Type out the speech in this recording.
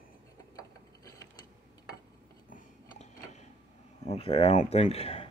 Okay, I don't think.